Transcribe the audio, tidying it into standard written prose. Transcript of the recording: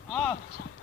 हाँ।